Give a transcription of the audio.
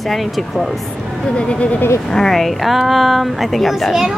Standing too close. All right, I think I'm done.